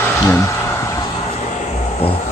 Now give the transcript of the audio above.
Yan. Oh.